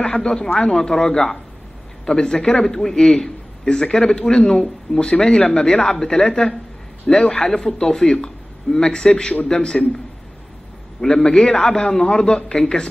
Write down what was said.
لحد وقت معين ويتراجع. طب الذاكرة بتقول إيه؟ الذاكرة بتقول انه موسيماني لما بيلعب بثلاثة لا يحالفه التوفيق، ما كسبش قدام سيمبا، ولما جه يلعبها النهارده كان كسبان.